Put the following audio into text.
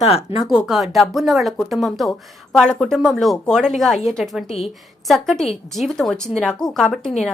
నాకు ఒక డబ్బున్న వాళ్ళ కుటుంబంతో, వాళ్ళ కుటుంబంలో కోడలిగా అయ్యేటటువంటి చక్కటి జీవితం వచ్చింది నాకు. కాబట్టి నేను.